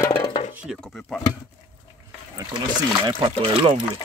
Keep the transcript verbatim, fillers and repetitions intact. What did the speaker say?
Shake up the pot. Like you see, my pot was lovely.